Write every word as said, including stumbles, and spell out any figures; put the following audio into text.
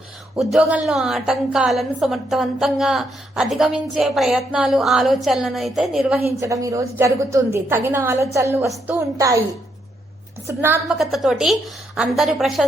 ఉద్యోగంలో ఆటంకాలను సమర్థవంతంగా అధిగమించే ప్రయత్నాలు, ఆలోచనలను అయితే నిర్వహించడం ఈరోజు జరుగుతుంది. తగిన ఆలోచనలు వస్తూ ఉంటాయి. సృజనాత్మకతతోటి అందరి ప్రశంస.